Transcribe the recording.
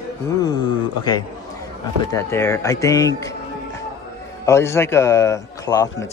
Ooh, okay. I'll put that there. I think, oh, this is like a cloth material.